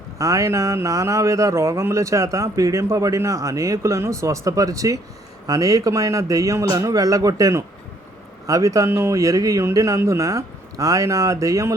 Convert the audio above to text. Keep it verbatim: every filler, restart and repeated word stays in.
ఆయన నానావిధ రోగముల చేత పీడింపబడిన అనేకులను స్వస్థపరిచి అనేకమైన దెయ్యములను వెళ్ళగొట్టెను. అవి తన్ను ఎరిగియుండినందున ఆయన ఆ దెయ్యముల.